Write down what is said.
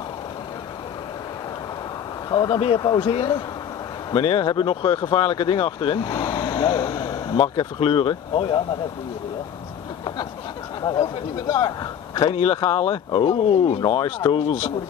Gaan we dan weer pauzeren? Meneer, heb u nog gevaarlijke dingen achterin? Nee hoor. Mag ik even gluren? Oh ja, maar even gluren, ja. Maar even gluren. Geen illegale? Oh, nice tools.